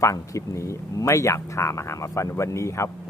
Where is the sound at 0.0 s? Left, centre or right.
Left.